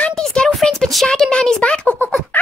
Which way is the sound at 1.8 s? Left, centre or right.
Left.